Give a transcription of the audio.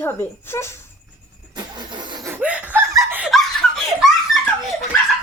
হবে।